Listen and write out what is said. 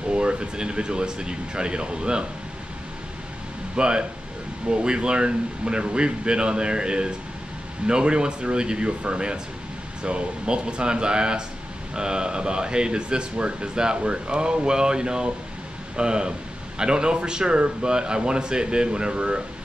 Or if it's an individual listed, you can try to get a hold of them. But what we've learned whenever we've bid on there is nobody wants to really give you a firm answer. So multiple times I asked about, hey, does this work? Does that work? Oh, well, you know, I don't know for sure, but I want to say it did whenever